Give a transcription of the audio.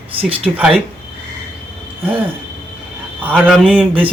65। হ্যাঁ, আর আমি বেশি।